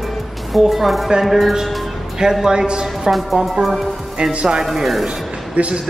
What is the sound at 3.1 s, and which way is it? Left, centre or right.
Speech, centre.